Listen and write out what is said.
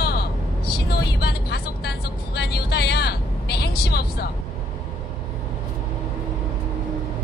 신호 위반 과속 단속 구간이우다양. 맹심 없어.